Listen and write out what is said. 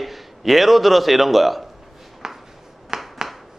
예로 들어서 이런 거야.